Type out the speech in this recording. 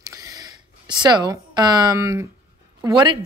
So, what it